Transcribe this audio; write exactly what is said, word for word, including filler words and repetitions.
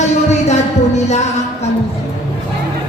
Prioridad po nila ang kalusugan.